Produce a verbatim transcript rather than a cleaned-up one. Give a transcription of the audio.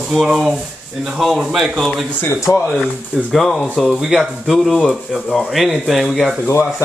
Going on in the home makeover, you can see the toilet is, is gone. So if we got to doo-doo or, or anything, we got to go outside.